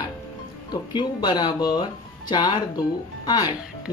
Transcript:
તો ક્યુ બરાબર 4 દુ 8.